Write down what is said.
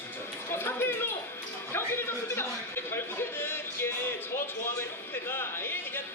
스코어 3대1로 경기를 졌습니다. 결국에는 이게 저 조합의 형태가 아예 그냥.